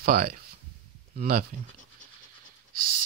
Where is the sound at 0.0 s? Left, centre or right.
Right.